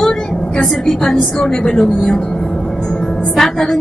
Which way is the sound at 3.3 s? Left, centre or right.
Centre.